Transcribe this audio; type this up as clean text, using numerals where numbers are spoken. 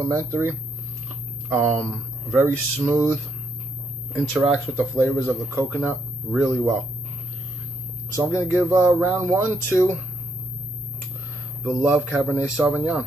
Complementary, very smooth, interacts with the flavors of the coconut really well. So I'm going to give round one to the Love Cabernet Sauvignon.